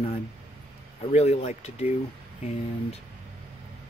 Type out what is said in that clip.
I really like to do, and